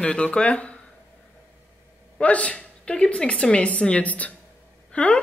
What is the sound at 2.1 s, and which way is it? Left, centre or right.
A woman's voice, left.